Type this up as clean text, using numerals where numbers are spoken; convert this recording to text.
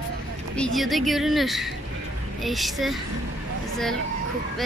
Videoda görünür. İşte güzel kubbe.